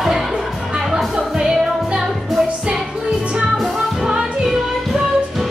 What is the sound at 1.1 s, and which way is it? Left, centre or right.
Music, centre.